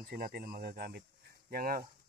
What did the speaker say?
Natin na magagamit. Kaya nga.